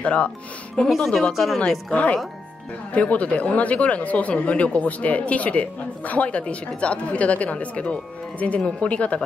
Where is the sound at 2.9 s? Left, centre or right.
Left.